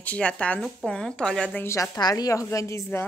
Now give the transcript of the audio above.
A gente já tá no ponto, olha, a Dani já tá ali organizando.